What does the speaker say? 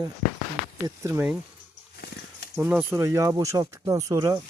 Ettirmeyin. Ondan sonra yağ boşalttıktan sonra.